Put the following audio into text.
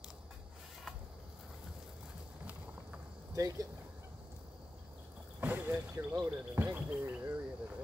Take it. Put it at your load at an elevated area.